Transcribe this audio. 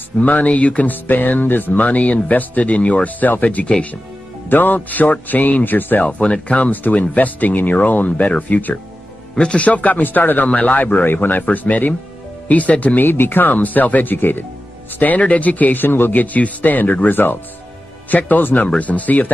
Money you can spend is money invested in your self-education. Don't shortchange yourself when it comes to investing in your own better future. Mr. Shoaff got me started on my library when I first met him. He said to me, become self-educated. Standard education will get you standard results. Check those numbers and see if